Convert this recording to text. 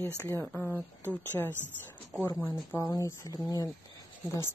Если ту часть корма и наполнителя мне достаточно.